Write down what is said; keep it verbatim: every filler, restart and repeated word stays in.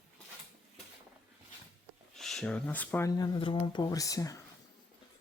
Ще одна спальня на другому поверсі.